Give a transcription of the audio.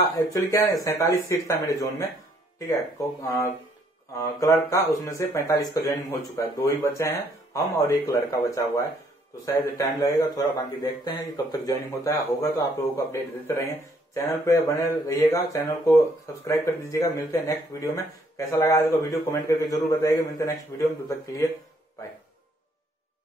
Actually क्या है, 47 seat था मेरे जोन में, ठीक है, क्लर्क का, उसमें से 45 का ज्वाइनिंग हो चुका है, 2 ही बचे हैं, हम और एक लड़का बचा हुआ है। तो शायद टाइम लगेगा थोड़ा, बाकी देखते हैं कि कब तक ज्वाइनिंग होता है। होगा तो आप लोगों को अपडेट देते रहेंगे। चैनल पे बने रहिएगा, चैनल को सब्सक्राइब कर दीजिएगा। मिलते हैं नेक्स्ट वीडियो में। कैसा लगा आज का वीडियो कमेंट करके जरूर बताइएगा। मिलते हैं नेक्स्ट वीडियो में, तब तक के लिए बाय।